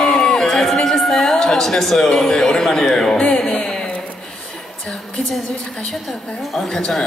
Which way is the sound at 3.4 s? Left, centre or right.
Left.